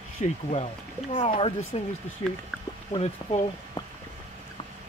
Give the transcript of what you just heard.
Shake well. You know how hard this thing is to shake when it's full?